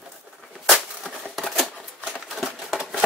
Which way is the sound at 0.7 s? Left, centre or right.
Centre.